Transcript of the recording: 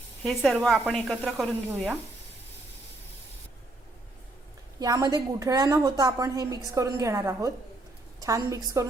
हे सर्व आपण एकत्र करून घेऊया. यामध्ये गुठळ्या न होता आपण हे मिक्स करून घेणार आहोत. छान मिक्स करून.